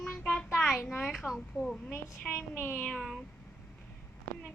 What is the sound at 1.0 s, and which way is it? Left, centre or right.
A woman's voice, centre.